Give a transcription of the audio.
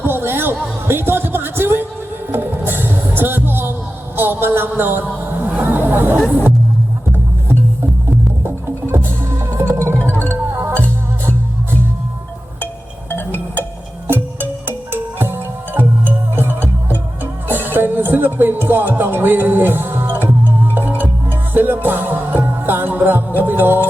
พระองค์แล้ว มีโทษถึงประหารชีวิต เชิญพระองค์ออกมาลำนอน เป็นศิลปินก็ต้องมี ศิลปะ การรำครับพี่น้อง